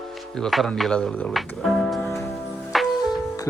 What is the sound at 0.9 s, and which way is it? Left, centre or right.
Speech, centre.